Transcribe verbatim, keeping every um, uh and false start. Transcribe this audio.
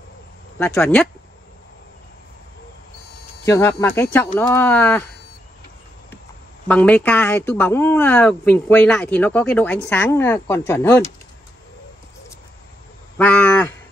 là chuẩn nhất. Trường hợp mà cái chậu nó bằng meca hay túi bóng mình quay lại thì nó có cái độ ánh sáng còn chuẩn hơn. Và.